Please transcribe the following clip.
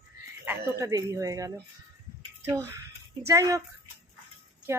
এতটা দেরি হয়ে গেল। তো যাই হোক।